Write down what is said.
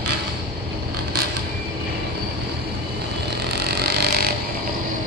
(no speech)